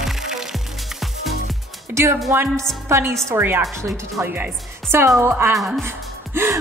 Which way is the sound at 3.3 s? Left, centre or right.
Right.